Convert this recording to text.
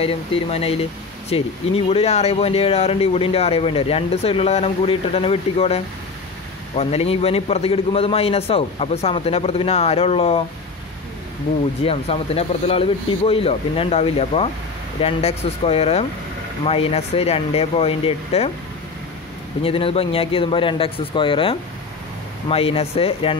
കാര്യം തീരുമാനമായില്ലേ? ശരി, ഇനി ഇവിടെ ഒരു 6.76 ഉണ്ട്, ഇവിടെ ഉണ്ട് 6.6. രണ്ട് സൈഡിലുള്ള കാരണം നമുക്ക് ഇവിടെ ഇട്ടിട്ട് തന്നെ വെട്ടിക്കോടെ. ഒന്നല്ലെങ്കിൽ ഇവൻ ഇപ്പുറത്തേക്ക് എടുക്കുമ്പോൾ അത് മൈനസ് ആവും. അപ്പോൾ സമത്തിന്റെ അപ്പുറത്ത് പിന്നെ ആരുള്ളോ? പൂജ്യം. സമത്തിന്റെ അപ്പുറത്തുള്ള ആൾ വെട്ടിപ്പോയില്ലോ, പിന്നെ ഉണ്ടാവില്ല. അപ്പോൾ 2x square minus 2.8. പിന്നെ ഇതിനത് ഭംഗിയാക്കി എഴുതുമ്പോൾ 2x square minus.